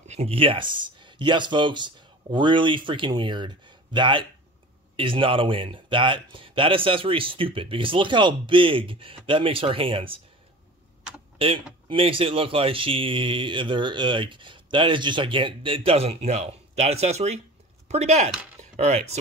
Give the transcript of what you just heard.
Yes. Yes, folks. Really freaking weird. That is not a win. That accessory is stupid because look how big that makes her hands. It makes it look like they're like, that is just, again, it doesn't, no. That accessory, pretty bad. All right, so.